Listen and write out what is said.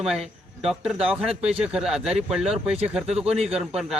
आहे. डॉक्टर दवाखान्यात पैसे खर्च, आजारी पडल्यावर पैसे खर्च तर कोणीही करून, पण.